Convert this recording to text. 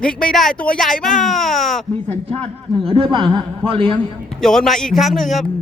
พลิกไม่ได้ตัวใหญ่มาก มีสัญชาติเหนือด้วยป่ะฮะพ่อเลี้ยง โยนมาอีกครั้งหนึ่งครับ